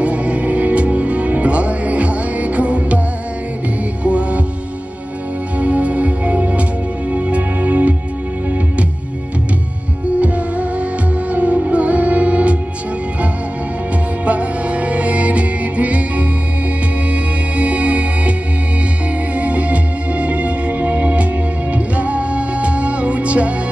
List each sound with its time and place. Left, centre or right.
0.0 s music: right
4.0 s heart sounds: right
5.6 s music: right
10.2 s music: right
14.2 s music: right
19.3 s music: right